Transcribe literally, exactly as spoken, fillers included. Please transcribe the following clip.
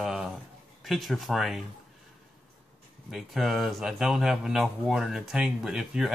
uh, picture frame because I don't have enough water in the tank. But if you're